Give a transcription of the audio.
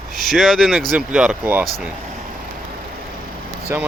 Ще один екземпляр класний. Ця